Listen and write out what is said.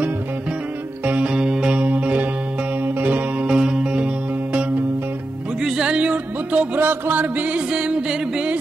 Bu güzel yurt, bu topraklar bizimdir.